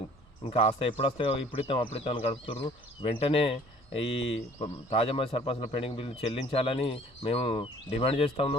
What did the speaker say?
ఇంకా ఆస్త ఎప్పుడు వస్తాయో ఇప్పుడు ఇస్తాం అప్పుడు ఇస్తాం అని గడుపుతుర్రు. వెంటనే ఈ తాజా మాజీ సర్పంచ్ల పెండింగ్ బిల్లు చెల్లించాలని మేము డిమాండ్ చేస్తా ఉన్నాం.